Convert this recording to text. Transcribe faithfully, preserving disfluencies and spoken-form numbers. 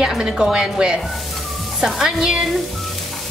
I'm gonna go in with some onion.